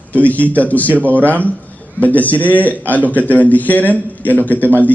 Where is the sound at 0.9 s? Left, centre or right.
Right.